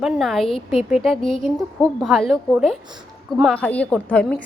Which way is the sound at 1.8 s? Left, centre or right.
Centre.